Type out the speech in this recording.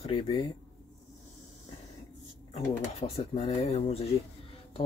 تقريبي هو 1.8 نموذجي.